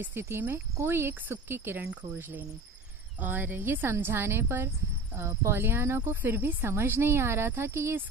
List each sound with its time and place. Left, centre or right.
0.2 s speech: right